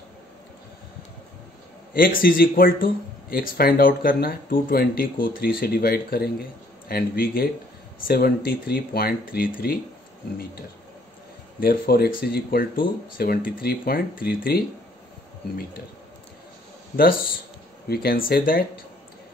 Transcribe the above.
X is equal to, x find out करना है, 220 को 3 से divide करेंगे and we get 73.33 meter. Therefore x is equal to 73.33 meter. Thus we can say that.